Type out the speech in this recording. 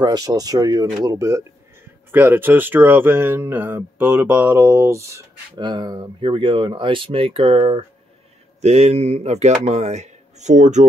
Press, I'll show you in a little bit. I've got a toaster oven, Bota bottles. Here we go, an ice maker. Then I've got my 4-drawer.